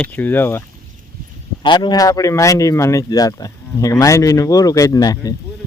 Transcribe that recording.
નાખ્યું જવા સારું છે, આપણી માંડવીમાં નથી જતા, માંડવીનું પૂરું કરી નાખે.